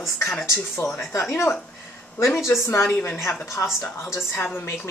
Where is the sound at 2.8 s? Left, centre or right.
Left.